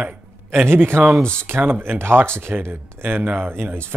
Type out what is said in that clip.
And he becomes kind of intoxicated, and you know, he's